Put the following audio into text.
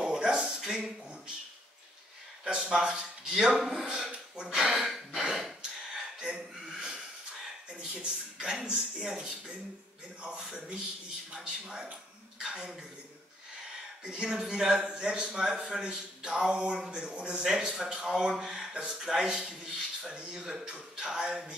Das klingt gut. Das macht dir Mut und mir. Denn wenn ich jetzt ganz ehrlich bin, bin auch für mich ich manchmal kein Gewinn. Bin hin und wieder selbst mal völlig down, bin ohne Selbstvertrauen, das Gleichgewicht verliere, total mich.